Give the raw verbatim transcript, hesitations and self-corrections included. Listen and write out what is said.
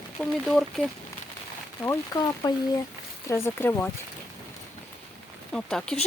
Помідорки. Ой, капає. Треба закривати. Отак. І вже.